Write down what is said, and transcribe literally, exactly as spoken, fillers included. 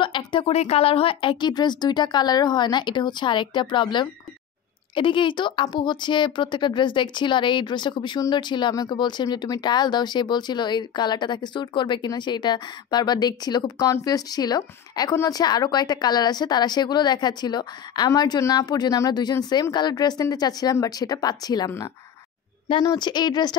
একটা করে কালার হয়, একই ড্রেস দুইটা কালারের হয় না, এটা হচ্ছে আরেকটা প্রবলেম। এদিকেই তো আপু হচ্ছে প্রত্যেকটা ড্রেস দেখছিল, আর এই ড্রেসটা খুবই সুন্দর ছিল। আমি ওকে বলছিলাম যে তুমি ট্রায়াল দাও, সে বলছিল এই কালারটা তাকে স্যুট করবে কিনা, সেইটা বারবার দেখছিল, খুব কনফিউজড ছিল। এখন হচ্ছে আরও কয়েকটা কালার আছে, তারা সেগুলো দেখাচ্ছিল। আমার জন্য, আপুর জন্য আমরা দুজন same colour dress নিতে চাচ্ছিলাম, বাট সেটা পাচ্ছিলাম না। দেন হচ্ছে এই ড্রেসটা।